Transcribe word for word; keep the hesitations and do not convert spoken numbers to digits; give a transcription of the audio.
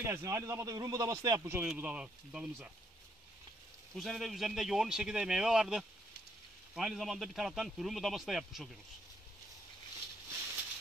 Gelsin. Aynı zamanda ürün budaması da yapmış oluyoruz bu dalımıza. Bu sene de üzerinde yoğun şekilde meyve vardı. Aynı zamanda bir taraftan ürün budaması da yapmış oluyoruz.